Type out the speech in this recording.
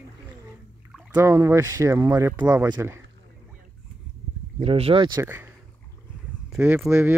То он вообще мореплаватель. Дружочек, ты плывешь.